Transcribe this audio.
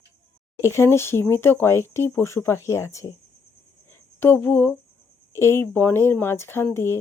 এখানে সীমিত কয়েকটি পশু পাখি আছে, তবুও এই বনের মাঝখান দিয়ে।